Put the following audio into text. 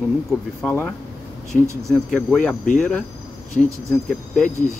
Eu nunca ouvi falar. Gente dizendo que é goiabeira, gente dizendo que é pé de